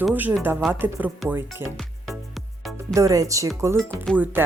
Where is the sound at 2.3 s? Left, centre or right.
Centre.